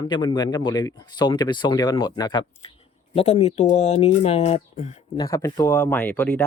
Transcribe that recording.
จะเหมือนกันหมดเลยทรงจะเป็นทรงเดียวกันหมดนะครับ แล้วก็มีตัวนี้มานะครับ เป็นตัวใหม่พอดีได้